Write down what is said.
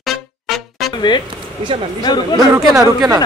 Wait. Ma'am रुके ना, रुके ना।